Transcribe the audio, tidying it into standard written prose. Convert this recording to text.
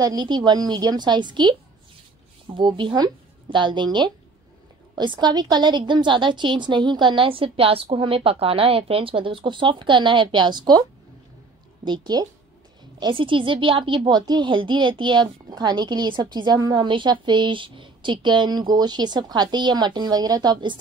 कर ली थी 1 medium size की, वो भी हम डाल देंगे। और इसका भी कलर एकदम ज़्यादा चेंज नहीं करना है, सिर्फ प्याज को हमें पकाना है फ्रेंड्स, मतलब उसको सॉफ्ट करना है प्याज को। देखिए ऐसी चीज़ें भी आप, ये बहुत ही हेल्दी रहती है अब खाने के लिए। ये सब चीज़ें हम हमेशा फिश, चिकन, गोश्त ये सब खाते ही है, मटन वगैरह, तो आप इस